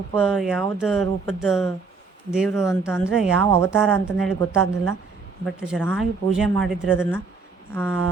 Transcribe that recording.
ಯಾವ್ದು ರೂಪದ ದೇವರು ಅಂತ ಅಂದರೆ ಯಾವ ಅವತಾರ ಅಂತಂದೇಳಿ ಗೊತ್ತಾಗಲಿಲ್ಲ. ಬಟ್ ಚೆನ್ನಾಗಿ ಪೂಜೆ ಮಾಡಿದ್ರು ಅದನ್ನು.